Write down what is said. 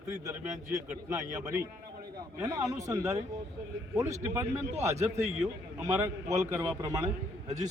રાત્રિ દરમિયાન જે ઘટના અહીંયા બની એના અનુસંધાને પોલીસ ડિપાર્ટમેન્ટ તો હાજર થઈ ગયો અમારા કોલ કરવા પ્રમાણે. હજી.